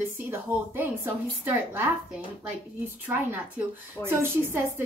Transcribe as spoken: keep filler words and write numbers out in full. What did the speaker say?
To see the whole thing, so he start laughing, like he's trying not to. So she says to